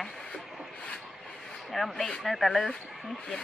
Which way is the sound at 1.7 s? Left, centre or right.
Centre.